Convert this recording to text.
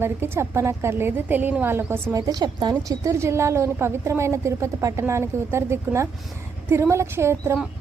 ఎవరికి చెప్పనక్కర్లేదు, తెలియని వాళ్ళ కోసం అయితే చెప్తాను. చిత్తూరు జిల్లాలోని పవిత్రమైన తిరుపతి పట్టణానికి ఉత్తర దిక్కున తిరుమల క్షేత్రం.